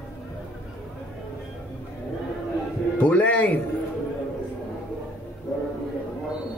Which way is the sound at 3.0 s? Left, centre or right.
Left.